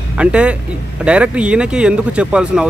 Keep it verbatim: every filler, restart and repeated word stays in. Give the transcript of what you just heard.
అంటే డైరెక్ట్ ఈయనకి ఎందుకు చెప్పాల్సిన.